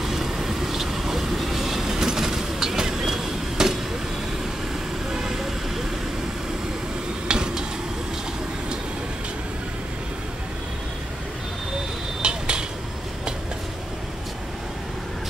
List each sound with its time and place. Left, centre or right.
0.0 s vehicle: centre
5.1 s vehicle: centre
7.2 s a sound: centre
12.2 s vehicle: right